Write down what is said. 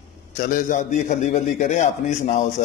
चले आज़ादी खली वली करें, अपनी सुनाओ सर।